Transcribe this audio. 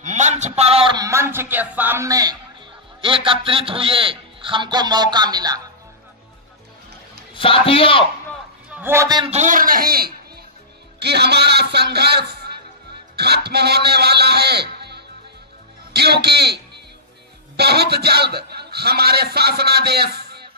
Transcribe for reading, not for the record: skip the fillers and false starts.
मंच पर और मंच के सामने एकत्रित हुए हमको मौका मिला। साथियों, वो दिन दूर नहीं कि हमारा संघर्ष खत्म होने वाला है, क्योंकि बहुत जल्द हमारे शासनादेश।